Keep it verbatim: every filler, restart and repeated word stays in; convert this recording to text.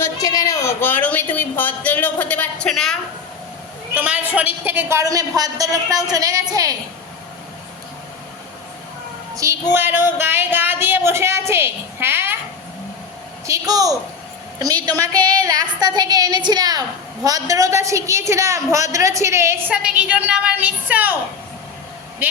হচ্ছে কেন গরমে? তুমি ভদ্রলোক হতে পারছো না। তোমার শরীর থেকে গরমে ভদ্রলোকটাও চলে গেছে। চিকু আর ও গায়ে গা দিয়ে বসে আছে। হ্যাঁ চিকু, তুমি তোমাকে রাস্তা থেকে এনেছিলাম, ভদ্রতা শিখিয়েছিলাম, ভদ্র ছিলে, এর সাথে কি জন্য আমার মিশছো?